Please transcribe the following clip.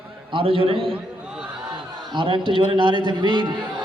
আরো জোরে, আরো একটু জোরে, নারে তাকবীর।